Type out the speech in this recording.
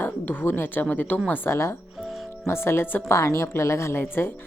धुवून याच्यामध्ये तो मसाल्याचं पाणी आपल्याला घालायचं आहे.